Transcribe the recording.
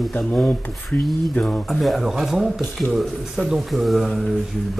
Notamment pour Fluide. Ah mais alors avant, parce que ça donc, j'ai eu